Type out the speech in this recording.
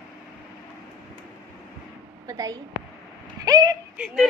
बताइए।